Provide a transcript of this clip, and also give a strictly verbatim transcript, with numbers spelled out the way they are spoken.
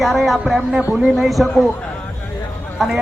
ક્યારેય આ પ્રેમને ભૂલી નહીં શકું. અને.